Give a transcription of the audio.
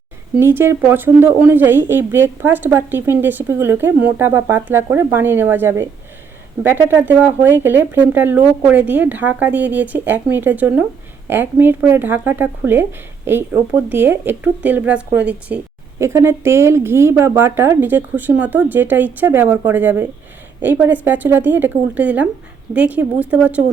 নিজের পছন্দ অনুযায়ী এই ব্রেকফাস্ট বা টিফিন রেসিপিগুলোকে মোটা বা পাতলা করে বানিয়ে নেওয়া যাবে। ব্যাটারটা দেওয়া হয়ে গেলে ফ্লেমটা লো করে দিয়ে ঢাকা দিয়ে দিয়েছি 1 মিনিটের জন্য। 1 মিনিট পরে ঢাকাটা খুলে এই ওপর দিয়ে একটু তেল ব্রাশ করে দিচ্ছি। এখানে তেল, ঘি বা বাটার নিজের খুশি মতো যেটা ইচ্ছা ব্যবহার করা যাবে। এইবারে স্প্যাচুলা দিয়ে এটাকে উল্টে দিলাম। দেখি বুঝতে পারছো।